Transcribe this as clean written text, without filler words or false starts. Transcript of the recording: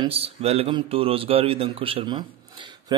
Friends, welcome to Rozgar with Ankur Sharma.